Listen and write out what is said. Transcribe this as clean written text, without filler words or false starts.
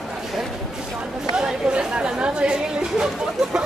Por la explanada y alguien le hizo.